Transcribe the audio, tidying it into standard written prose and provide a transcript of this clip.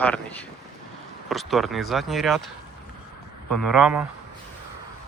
Гарний просторний задній ряд, панорама.